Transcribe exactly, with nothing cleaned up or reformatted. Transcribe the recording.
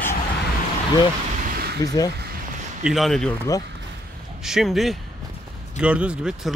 Ve bize ilan ediyordular. Şimdi gördüğünüz gibi tır.